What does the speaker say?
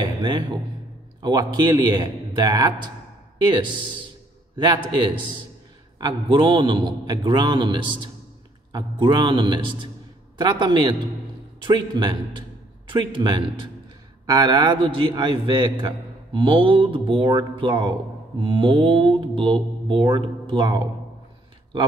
Né? Ou aquele é. That is. That is. Agrônomo, agronomist, agronomist. Tratamento, treatment, treatment. Arado de aiveca, moldboard plow, moldboard plow.